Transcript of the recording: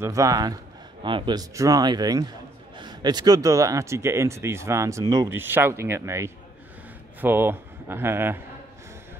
The van I was driving. It's good though that I actually get into these vans and nobody's shouting at me for.